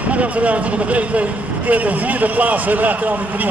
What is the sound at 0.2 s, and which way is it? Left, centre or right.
A man's voice, right.